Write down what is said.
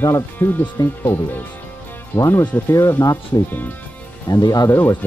Developed two distinct phobias. One was the fear of not sleeping, and the other was the